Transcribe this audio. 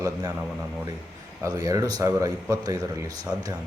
ಜ್ಞಾನವನ್ನು ನೋಡಿ ಅದು 2025ರಲ್ಲಿ ಸಾಧ್ಯ.